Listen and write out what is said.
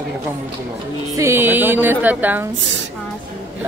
Sí, no está tan.